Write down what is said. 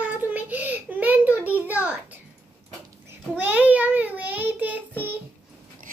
How to make Mento dessert. Very yummy, very tasty.